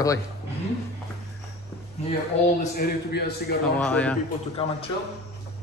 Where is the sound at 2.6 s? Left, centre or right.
Left.